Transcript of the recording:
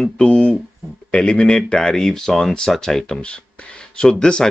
To eliminate tariffs on such items. So this